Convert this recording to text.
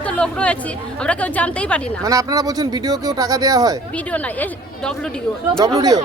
তো লোক রয়েছি, আমরা কেউ জানতেই পারি না। মানে আপনারা বলছেন বিডিওকেও টাকা দেওয়া হয়? বিডিও না, WDO। WDO।